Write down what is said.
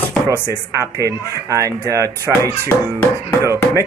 Process happen and try to make.